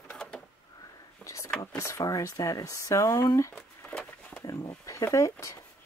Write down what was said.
Just go up as far as that is sewn. Then we'll pivot.